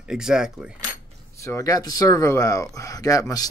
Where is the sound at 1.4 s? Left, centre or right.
Centre.